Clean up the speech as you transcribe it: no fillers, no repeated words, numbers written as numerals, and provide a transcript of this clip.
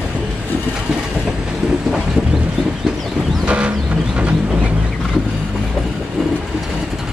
(no speech)